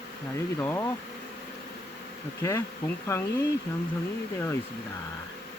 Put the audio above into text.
자, 여기도 이렇게 봉팡이 형성이 되어 있습니다.